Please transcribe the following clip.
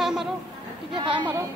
ହା ମାର, ଟିକେ ହା ମାର।